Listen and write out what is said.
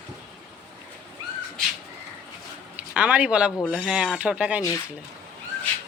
আমারই বলা ভুল, হ্যাঁ 18 টাকায় নিয়েছিল।